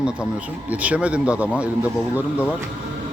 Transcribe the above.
Anlatamıyorsun. Yetişemedim de adama. Elimde bavullarım da var.